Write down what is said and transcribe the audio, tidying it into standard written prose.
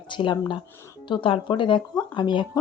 পারছিলাম না। তো তারপরে দেখো আমি এখন।